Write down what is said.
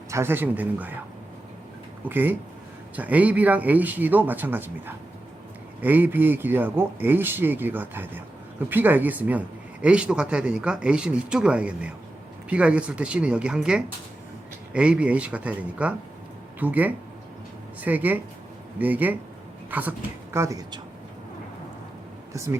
잘 세시면 되는 거예요. 오케이. 자, AB랑 AC도 마찬가지입니다. AB의 길이하고 AC의 길이가 같아야 돼요. 그럼 B가 여기 있으면 AC도 같아야 되니까 AC는 이쪽에 와야겠네요. B가 여기 있을 때 C는 여기 한 개, AB, AC 같아야 되니까 두 개, 세 개, 네 개, 다섯 개가 되겠죠. 됐습니까?